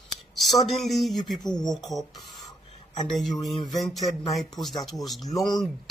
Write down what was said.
Suddenly, you people woke up and then you reinvented NIPOST that was long.